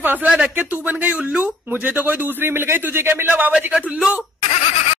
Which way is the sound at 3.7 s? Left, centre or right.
Right.